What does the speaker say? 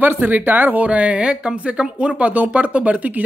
वर्ष रिटायर हो रहे हैं, कम से कम उन पदों पर तो भर्ती की।